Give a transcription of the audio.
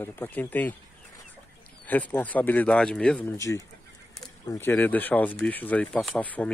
Pra quem tem responsabilidade mesmo de não querer deixar os bichos aí passar fome.